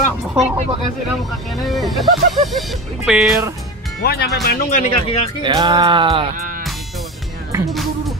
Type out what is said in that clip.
Mau makasih kamu kakeknya. Pir. Gua nyampe Bandung gak nih kaki-kaki? Ya. Nah, gitu maksudnya.